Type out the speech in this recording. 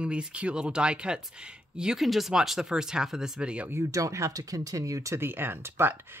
These cute little die cuts, you can just watch the first half of this video. You don't have to continue to the end. But